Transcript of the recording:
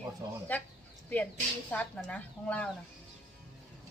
จักเปลี่ยนปีสัตว์น่ะนะของเรานะ